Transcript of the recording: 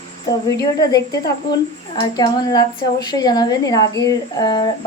তো ভিডিওটা দেখতে থাকুন, আর কেমন লাগছে অবশ্যই জানাবেন। এর আগের।